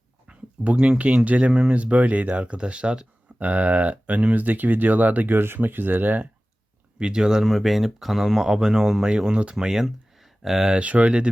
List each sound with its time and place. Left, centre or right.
0.3 s speech: right
7.0 s speech: centre
7.4 s speech: centre
9.6 s speech: centre
10.7 s speech: right